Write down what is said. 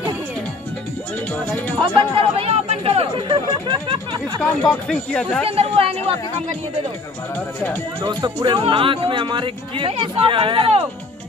Open करो भैया, open करो। इसका अनबॉक्सिंग किया जाए। उसके अंदर वो है नहीं, वो आपके काम का नहीं है, दे दो। दोस्तों पूरे नाक में हमारे केक घुस गया है।